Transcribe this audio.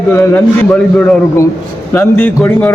நந்தி பலிபீடம் இருக்கும். நந்தி கொடிமரம்.